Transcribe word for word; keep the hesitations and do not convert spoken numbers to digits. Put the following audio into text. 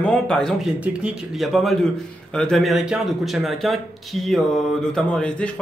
Par exemple, il y a une technique, il y a pas mal de, euh, d'Américains, de coachs américains qui, euh, notamment R S D, je crois.